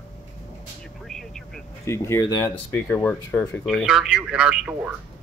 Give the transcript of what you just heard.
If you can hear that, the speaker works perfectly. To serve you in our store.